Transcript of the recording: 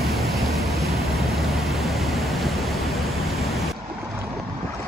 (no speech)